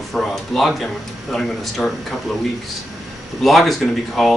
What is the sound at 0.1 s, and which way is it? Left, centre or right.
Speech, centre.